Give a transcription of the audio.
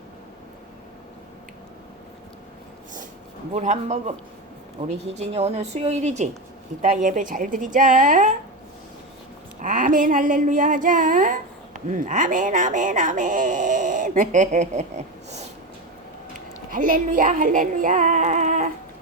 물 한 모금. 우리 희진이 오늘 수요일이지? 이따 예배 잘 드리자. 아멘 할렐루야 하자. 아멘 아멘 아멘. 할렐루야 할렐루야.